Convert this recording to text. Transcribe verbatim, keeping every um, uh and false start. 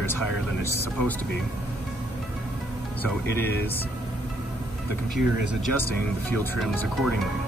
Is higher than it's supposed to be. So it is, the computer is adjusting the fuel trims accordingly.